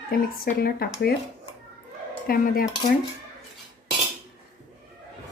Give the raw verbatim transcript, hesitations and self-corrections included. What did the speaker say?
त्या मिक्सरला टाकूयात. त्यामध्ये आपण.